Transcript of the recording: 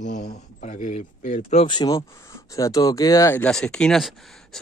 Para que pegue el próximo. O sea, todo queda, las esquinas.